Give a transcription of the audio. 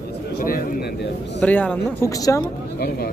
1,5dan deyapmiz. 1,5dan. Ho'kizchami?